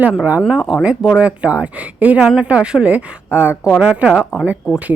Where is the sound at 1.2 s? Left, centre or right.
Right.